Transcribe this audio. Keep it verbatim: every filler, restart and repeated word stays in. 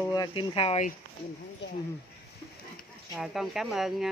Kim Khôi. Ừ. Rồi con cảm ơn.